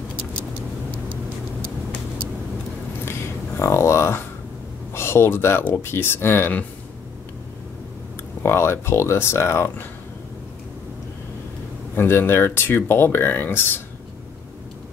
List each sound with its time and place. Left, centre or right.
3.1 s a sound: left
4.9 s speech: left
8.4 s speech: left
11.9 s speech: left